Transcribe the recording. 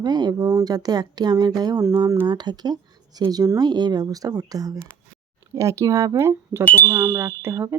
এবং যাতে একটি আমের গায়ে অন্য আম না থাকে সেই জন্যই এই ব্যবস্থা করতে হবে। একইভাবে যতগুলো আম রাখতে হবে।